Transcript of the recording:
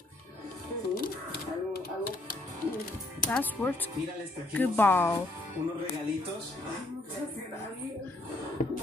Sí, algo. Last words. Mira, les trajimos Goodbye. Unos regalitos. Muchas gracias.